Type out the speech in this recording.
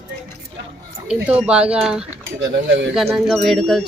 ఎంతో బాగా ఘనంగా వేడుకలు.